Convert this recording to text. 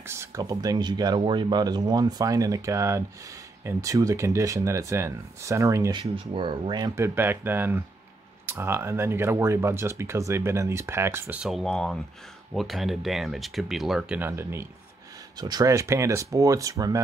A couple things you got to worry about is one, finding a card, and two, the condition that it's in. Centering issues were rampant back then. And then you got to worry about, just because they've been in these packs for so long, what kind of damage could be lurking underneath. So Trash Panda Sports, remember.